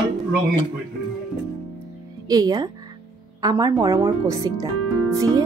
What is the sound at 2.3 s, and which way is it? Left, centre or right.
Speech, centre.